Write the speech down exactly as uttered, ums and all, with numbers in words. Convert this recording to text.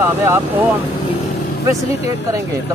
काम है, आपको हम फैसिलिटेट करेंगे।